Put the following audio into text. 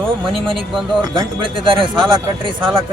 ಮನೆ ಮನೆಗೆ ಬಂದು ಅವ್ರು ಗಂಟು ಬೀಳ್ತಿದ್ದಾರೆ, ಸಾಲ ಕಟ್ರಿ, ಸಾಲ.